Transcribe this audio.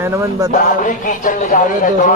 बराबरी की जंग जारी है।